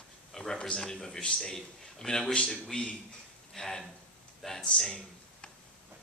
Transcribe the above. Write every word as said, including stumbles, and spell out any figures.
A representative of your state. I mean, I wish that we had that same.